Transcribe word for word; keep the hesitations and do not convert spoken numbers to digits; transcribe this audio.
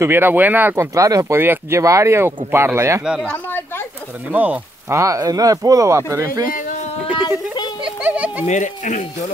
Estuviera buena, al contrario, se podía llevar y ocuparla ya. Pero ni modo. Ajá, no se pudo, va, pero en fin. Mire, yo lo